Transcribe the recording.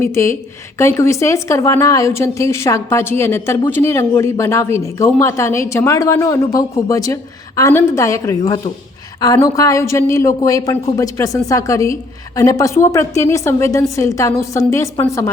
નિમિત્તે કંઈક વિશેષ કરવાના આયોજનથી શાકભાજી અને તરબૂચની રંગોળી બનાવીને ગૌમાતાને જમાડવાનો અનુભવ ખૂબ જ આનંદદાયક રહ્યો હતો. આ અનોખા આયોજનની લોકોએ પણ ખૂબ જ પ્રશંસા કરી અને પશુઓ પ્રત્યેની સંવેદનશીલતાનો સંદેશ પણ સમાજ.